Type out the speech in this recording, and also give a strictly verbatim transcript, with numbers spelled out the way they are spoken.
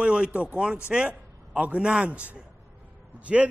હોય તો કોણ છે? અજ્ઞાન છે. જે.